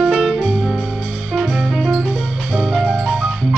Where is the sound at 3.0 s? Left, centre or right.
Centre.